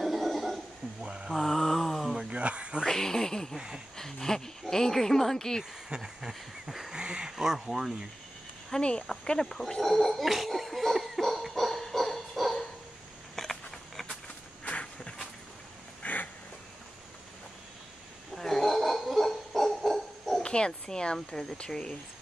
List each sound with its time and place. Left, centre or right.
0.0 s a sound: centre
1.0 s mantra: right
1.4 s mantra: centre
2.1 s a sound: right
2.9 s speech: centre
3.5 s speech: centre
3.9 s speech: centre
5.6 s a sound: centre
9.0 s gargling: centre
13.4 s a sound: centre
14.6 s walk: left
16.0 s duck: left
18.3 s dog: centre
20.4 s speech: left